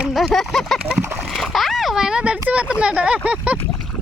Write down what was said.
మా ఆయన తడిచిపోతున్నాడు.